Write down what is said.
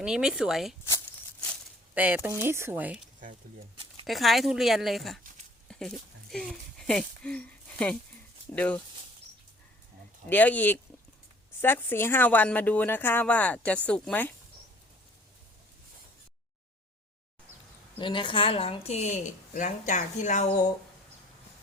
นี้ไม่สวย แต่ตรงนี้สวย คล้ายทุเรียน คล้ายๆทุเรียนเลยค่ะ ดู เดี๋ยวอีกสัก4-5 วันมาดูนะคะว่าจะสุกไหมนี่นะคะหลังจากที่เรา